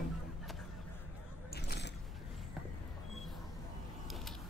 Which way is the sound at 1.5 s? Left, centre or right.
Left.